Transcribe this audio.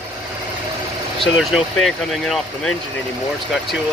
So there's no fan coming in off the engine anymore. It's got two